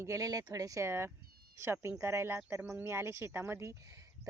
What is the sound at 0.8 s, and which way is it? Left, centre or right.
Speech, right.